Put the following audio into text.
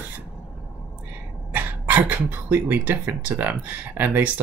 Are completely different to them, and they